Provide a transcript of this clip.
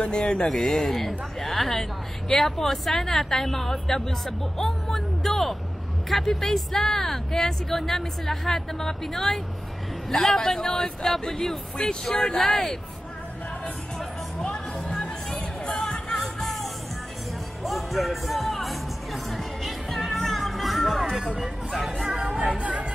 Millionaire na rin. Yan. Kaya po, sana tayo mga OFW sa buong mundo, copy-paste lang. Kaya ang sigaw namin sa lahat ng mga Pinoy, Laban OFW, Fix Your Life!